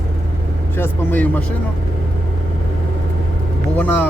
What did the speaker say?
Зараз помию машину, бо вона.